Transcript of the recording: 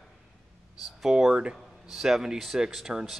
Ford 76 turn